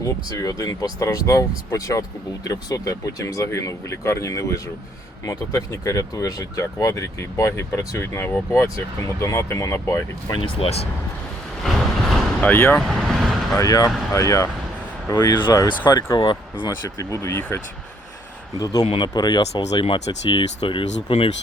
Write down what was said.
Хлопців один постраждав. Спочатку був 300, а потім загинув, в лікарні не вижив. Мототехніка рятує життя. Квадрики і баги працюють на евакуаціях, тому донатимо на баги. Понеслась. А я виїжджаю з Харкова, значить, і буду їхати додому на Переяслав займатися цією історією. Зупинився.